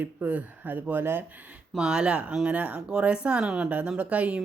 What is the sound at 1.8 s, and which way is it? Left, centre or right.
Speech, centre.